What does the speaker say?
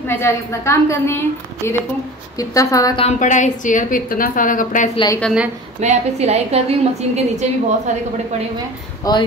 मैं जा रही हूँ अपना काम करने। ये देखो कितना सारा काम पड़ा है इस चेयर पे, इतना सारा कपड़ा है, सिलाई करना है। मैं यहाँ पे सिलाई कर रही हूँ, मशीन के नीचे भी बहुत सारे कपड़े पड़े हुए हैं और।